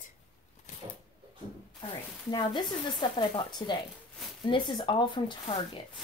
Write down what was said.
All right, now this is the stuff that I bought today. And this is all from Target.